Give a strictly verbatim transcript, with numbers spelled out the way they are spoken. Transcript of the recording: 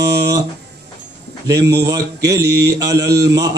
Limuwakkili alal.